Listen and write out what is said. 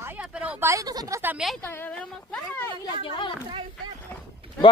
Vaya, pero vaya nosotros también, todavía mostrar y la llevaron.